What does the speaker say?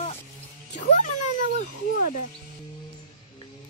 Чого мене не виходить?